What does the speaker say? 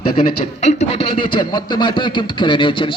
দেখে নিচ্ছেন, একটু বদলে দিয়েছেন মধ্য মাঠে কিন্তু খেলে নিয়েছেন।